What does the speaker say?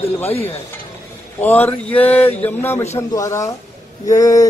दिलवाई है और ये यमुना मिशन द्वारा ये।